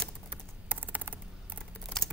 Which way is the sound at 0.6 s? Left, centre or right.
Right.